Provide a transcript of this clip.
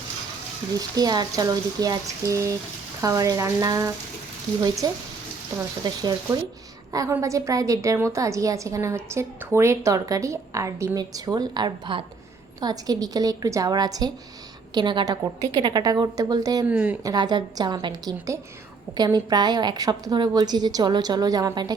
বৃষ্টি। আর চলো ওইদিকে আজকে খাবারের রান্না কি হয়েছে তোমাদের সাথে শেয়ার করি। এখন বাজে প্রায় 1:30টার মতো। আজকে আছে এখানে হচ্ছে থোড়ের তরকারি আর ডিমের ঝোল আর ভাত। তো আজকে বিকেলে একটু যাওয়ার আছে কেনাকাটা করতে। কেনাকাটা করতে বলতে রাজার জামা প্যান্ট কিনতে। ওকে আমি প্রায় এক সপ্তাহ ধরে বলছি যে চলো চলো জামা প্যান্টটা।